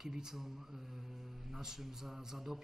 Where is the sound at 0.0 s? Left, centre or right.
Centre.